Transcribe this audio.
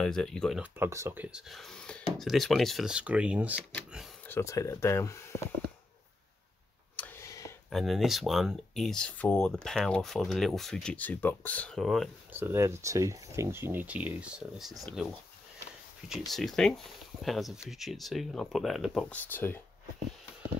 That you've got enough plug sockets. So this one is for the screens, so I'll take that down. And then this one is for the power for the little Fujitsu box. All right, so they're the two things you need to use. So this is the little Fujitsu thing, powers of Fujitsu, and I'll put that in the box too.